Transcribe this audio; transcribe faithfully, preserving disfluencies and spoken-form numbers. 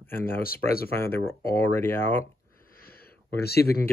and I was surprised to find that they were already out. We're gonna see if we can get